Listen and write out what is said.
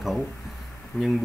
Thủ. Nhưng.